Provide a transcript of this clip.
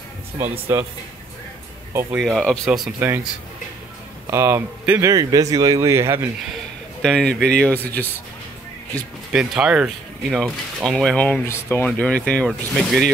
Some other stuff. Hopefully upsell some things. Been very busy lately. I haven't done any videos. It just been tired, you know, on the way home. Just don't want to do anything or just make videos.